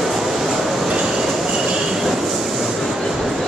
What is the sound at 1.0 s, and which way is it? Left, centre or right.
Train, centre.